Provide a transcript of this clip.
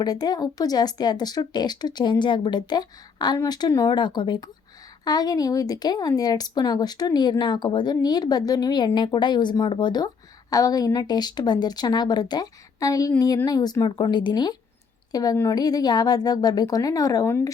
ಬಿಡುತ್ತೆ. ಉಪ್ಪು ಜಾಸ್ತಿ ಆದಷ್ಟು ಟೇಸ್ಟು ಚೇಂಜ್ ಆಗಿಬಿಡುತ್ತೆ. ಆಲ್ಮೋಸ್ಟು ನೋಡಿ ಹಾಕೋಬೇಕು. ಹಾಗೆ ನೀವು ಇದಕ್ಕೆ ಒಂದು 2 ಸ್ಪೂನ್ ಆಗೋಷ್ಟು ನೀರನ್ನ ಹಾಕೋಬೋದು. ನೀರು ಬದಲು ನೀವು ಎಣ್ಣೆ ಕೂಡ ಯೂಸ್ ಮಾಡ್ಬೋದು. ಆವಾಗ ಇನ್ನೂ ಟೇಸ್ಟ್ ಚೆನ್ನಾಗಿ ಬರುತ್ತೆ. ನಾನಿಲ್ಲಿ ನೀರನ್ನ ಯೂಸ್ ಮಾಡ್ಕೊಂಡಿದ್ದೀನಿ. ಇವಾಗ ನೋಡಿ, ಇದು ಯಾವ ಹದವಾಗಿ ಬರಬೇಕು ಅಂದರೆ ನಾವು ರೌಂಡ್.